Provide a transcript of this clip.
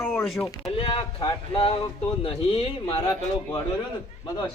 ઓળશો. એટલે આ ખાટલા તો નહીં, મારા પેલો ઘોડો રહ્યો ને બધો.